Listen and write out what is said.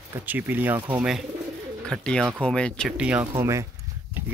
कच्ची पीली आँखों में, खट्टी आँखों में, चिट्टी आँखों में, ठीक है।